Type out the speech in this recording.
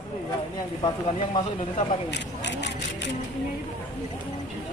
Ya, ini yang dipalsukan, yang masuk Indonesia pakai ini.